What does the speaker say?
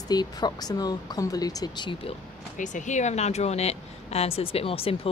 The proximal convoluted tubule. Okay, so here I've now drawn it, so it's a bit more simple.